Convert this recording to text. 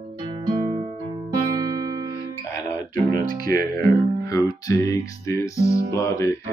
And I do not care who takes this bloody.